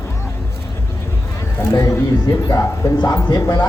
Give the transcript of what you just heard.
กันได้ 20 กะเป็น 30 ไปละ